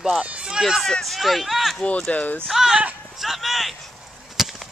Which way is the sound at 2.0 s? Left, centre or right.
Left.